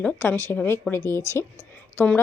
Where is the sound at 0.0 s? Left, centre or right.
Left.